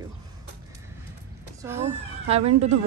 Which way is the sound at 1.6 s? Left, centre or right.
Centre.